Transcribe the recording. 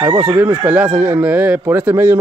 Ahí voy a subir mis peleas por este medio.